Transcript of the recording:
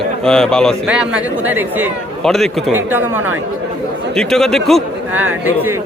হ্যাঁ, ভালো আছি। ভাই, আপনাকে কোথায় দেখছি? হডে দেইক্কো তুমি? টিকটকে মনে হয়। টিকটকে দেইক্কো? হ্যাঁ, দেখছি।